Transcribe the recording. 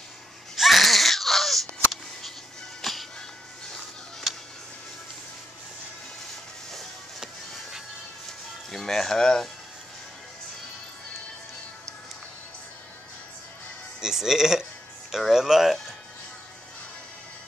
Give me a hug. You see it? The red light?